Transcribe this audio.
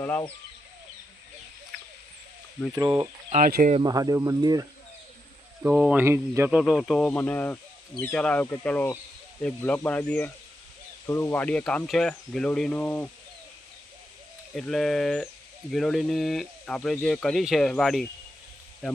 તળાવ. મિત્રો, આ છે મહાદેવ મંદિર. તો અહીં જતો હતો તો મને વિચાર આવ્યો કે ચલો એક બ્લોગ બનાવી દઈએ. થોડું વાડીએ કામ છે ગિલોડીનું, એટલે ગિલોડીની આપણે જે કરી છે વાડી.